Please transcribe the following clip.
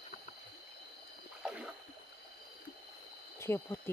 Chia puag tim.